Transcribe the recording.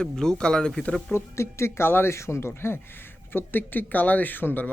Blue কালারের ভিতরে প্রত্যেকটি কালারের সুন্দর, হ্যাঁ, প্রত্যেকটি কালারের সুন্দর।